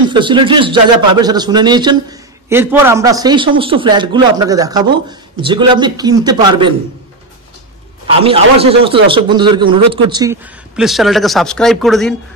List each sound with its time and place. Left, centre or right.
0.1 s a man's voice: centre
8.1 s a man's voice: centre